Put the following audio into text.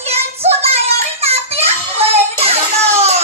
出来哦，你哪点回来咯？